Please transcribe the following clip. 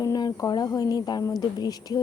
জন্য আর করা হয়নি। তার মধ্যে বৃষ্টি।